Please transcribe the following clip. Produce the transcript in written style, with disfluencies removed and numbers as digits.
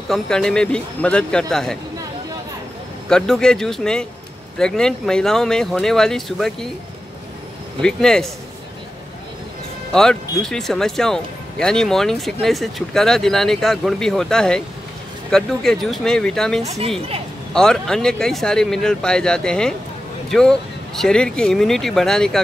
कम करने में भी मदद करता है। कद्दू के जूस में प्रेग्नेंट महिलाओं में होने वाली सुबह की वीकनेस और दूसरी समस्याओं यानी मॉर्निंग सिकनेस से छुटकारा दिलाने का गुण भी होता है। कद्दू के जूस में विटामिन सी और अन्य कई सारे मिनरल पाए जाते हैं जो शरीर की इम्यूनिटी बढ़ाने का।